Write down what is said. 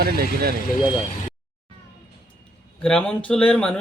গ্রাম অঞ্চলের মানুষ।